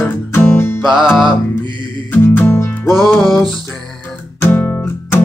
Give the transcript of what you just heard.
By me. Oh, stand.